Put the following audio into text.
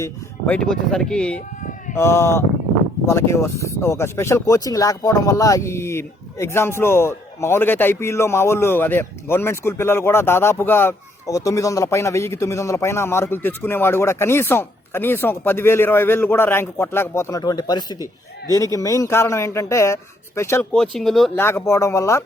బయటకు వచ్చేసరికి వాళ్ళకి ఒక స్పెషల్ కోచింగ్ లేకపోవడం వల్ల ఈ ఎగ్జామ్స్లో మామూలుగా అయితే ఐపీఎల్లో మా వాళ్ళు అదే గవర్నమెంట్ స్కూల్ పిల్లలు కూడా దాదాపుగా ఒక 900 పైన, 1000కి 900 పైన మార్కులు తెచ్చుకునేవాడు కూడా కనీసం ఒక 10,000 20,000 కూడా ర్యాంక్ కొట్టలేకపోతున్నటువంటి పరిస్థితి. దీనికి మెయిన్ కారణం ఏంటంటే స్పెషల్ కోచింగ్లు లేకపోవడం వల్ల.